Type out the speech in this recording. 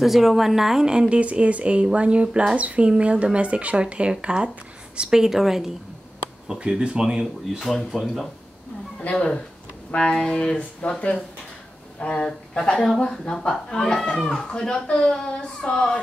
2019, and this is a 1 year plus female domestic short hair cat, spayed already. Okay, this morning you saw him falling down? Never. My daughter, kakak dia apa? Nampak. Dia tak ada. Her daughter saw.